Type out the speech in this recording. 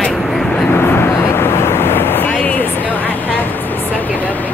Like, I just know I have to suck it up and